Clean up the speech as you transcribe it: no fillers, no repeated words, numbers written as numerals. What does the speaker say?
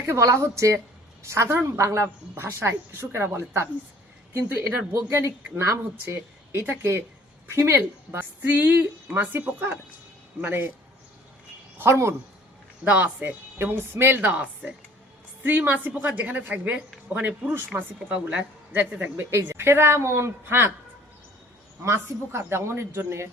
এটাকে বলা হচ্ছে সাধারণ বাংলা ভাষায় কৃষকেরা বলে তাবিজ, কিন্তু এটার বৈজ্ঞানিক নাম হচ্ছে এটাকে ফিমেল বা স্ত্রী মাছি পোকার মানে হরমোন দেওয়া আছে এবং স্মেল দেওয়া আছে। স্ত্রী মাছি পোকা যেখানে থাকবে ওখানে পুরুষ মাছি পোকাগুলা যাইতে থাকবে। এই যে ফেরামন ফাঁদ মাছি পোকা দমনের জন্য।